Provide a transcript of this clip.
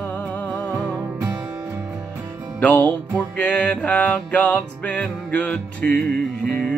Don't forget how God's been good to you.